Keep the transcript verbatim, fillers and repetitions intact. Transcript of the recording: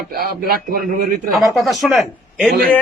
আপনি রাখতে পারেন রুমের ভিতরে? আমার কথা শুনেন, এই মেয়ে।